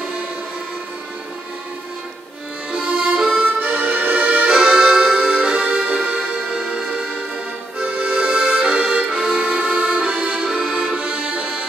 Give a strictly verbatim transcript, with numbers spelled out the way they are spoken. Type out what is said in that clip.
(no speech)